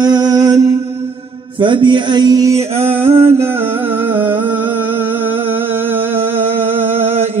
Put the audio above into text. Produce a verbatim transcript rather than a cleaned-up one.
فبأي آلاء.